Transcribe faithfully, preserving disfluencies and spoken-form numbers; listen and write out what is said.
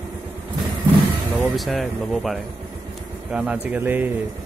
ল'ব বিচাৰে, ল'ব পাৰে, কাৰণ আজিকালি।